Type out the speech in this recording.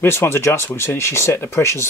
This one's adjustable, you can actually set the pressures.